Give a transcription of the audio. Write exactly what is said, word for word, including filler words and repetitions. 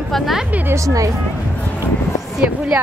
По набережной все гуляют.